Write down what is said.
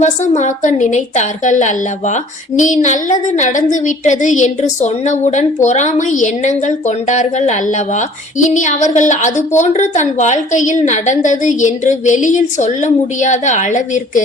வசமாக்க நினைத்தார்கள் அல்லவா? நீ நல்லது நடந்துவிட்டது என்று சொன்னவுடன் பொறாமை எண்ணங்கள் கொண்டார்கள் அல்லவா? இனி அவர்கள் அதுபோன்று தன் வாழ்க்கையில் நடந்தது என்று வெளியில் சொல்ல முடியாத அளவிற்கு.